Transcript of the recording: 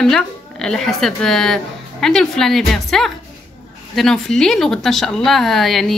كاملة على حسب عندهم في l'anniversaire درناهم في الليل، وغدا ان شاء الله يعني.